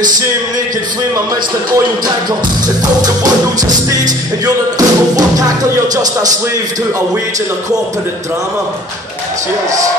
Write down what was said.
The same naked flame amidst an oil tanker. If all the world's a stage and you're an out-of-work actor, you're just a slave to a wage in a corporate drama. Cheers.